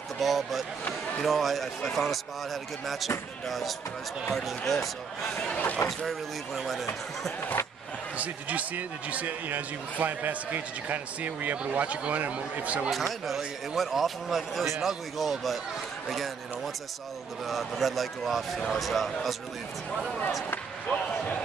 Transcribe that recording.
The ball, but you know, I found a spot, had a good matchup, and I just went hard to the goal. So I was very relieved when it went in. Did you see it? Did you see it? You know, as you were flying past the cage, did you kind of see it? Were you able to watch it go in? And if so, what Kind of. Like, it went off of him. Like, it was an ugly goal, but again, you know, once I saw the red light go off, you know, I was relieved.